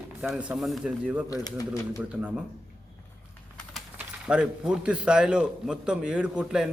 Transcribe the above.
దానికి సంబంధించిన జీవో ప్రజలకు పెడుతున్నాము. మరి పూర్తి స్థాయిలో మొత్తం 7 కోట్ల.